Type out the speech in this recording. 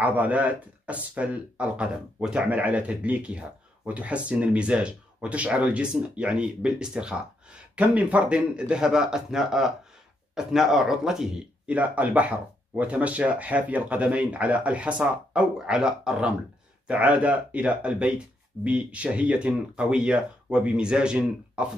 عضلات أسفل القدم وتعمل على تدليكها وتحسن المزاج وتشعر الجسم يعني بالاسترخاء. كم من فرد ذهب أثناء عطلته إلى البحر وتمشى حافي القدمين على الحصى أو على الرمل، فعاد إلى البيت بشهية قوية وبمزاج أفضل.